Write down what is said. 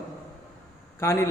కానీ.